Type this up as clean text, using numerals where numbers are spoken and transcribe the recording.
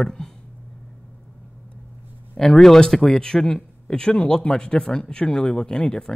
And realistically, it shouldn't look much different. It shouldn't really look any different.